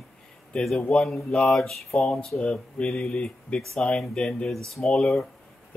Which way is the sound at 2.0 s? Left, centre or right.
Centre.